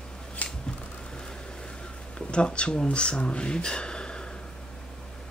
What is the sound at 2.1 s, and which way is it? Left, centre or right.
Speech, left.